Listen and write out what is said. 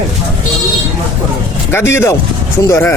গা দিয়ে দাও সুন্দর। হ্যাঁ।